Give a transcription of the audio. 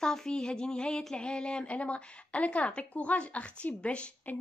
صافي هذه نهاية العالم. أنا ما أنا كنعطيك courage أختي باش.